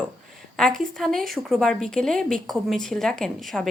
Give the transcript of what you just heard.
একই স্থানে শুক্রবার বিকেলে বিক্ষোভ মিছিল ডাকেন সাবেক।